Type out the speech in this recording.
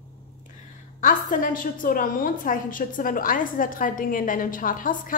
Aszendent Schütze oder Mondzeichen Schütze, wenn du eines dieser drei Dinge in deinem Chart hast, kann